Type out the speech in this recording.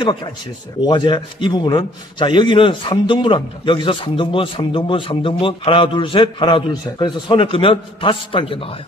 밖에 안 칠했어요. 오가재 이 부분은. 자, 여기는 3등분 합니다. 여기서 3등분, 3등분, 3등분, 하나, 둘, 셋, 하나, 둘, 셋. 그래서 선을 끄면 5단계 나와요.